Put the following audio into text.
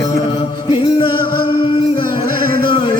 ನಿನ್ನ ಅಂಗಳದೊಳಗೆ.